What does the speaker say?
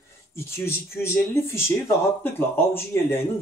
200-250 fişeği rahatlıkla avcı yeleğinin